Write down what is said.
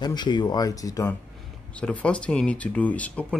Let me show you how it is done. So the first thing you need to do is open